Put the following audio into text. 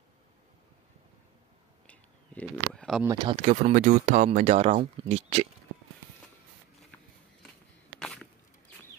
ये भी है। अब मैं छत के ऊपर मौजूद था, अब मैं जा रहा हूँ नीचे।